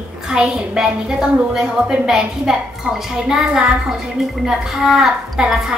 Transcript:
ใครเห็นแบรนด์นี้ก็ต้องรู้เลยค่ะว่าเป็นแบรนด์ที่แบบของใช้น่ารักของใช้มีคุณภาพ แต่ราคา